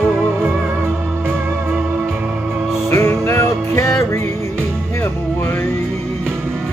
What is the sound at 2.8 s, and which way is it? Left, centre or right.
Music, left.